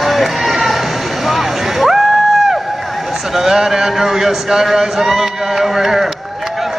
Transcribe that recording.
Listen to that, Andrew. We got a skyrise on the little guy over here.